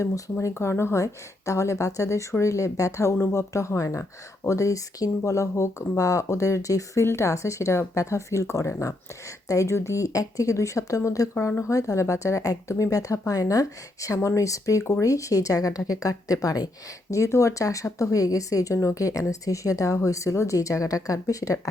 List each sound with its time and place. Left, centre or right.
0.4 s speech: left
7.0 s speech: left
17.1 s speech: left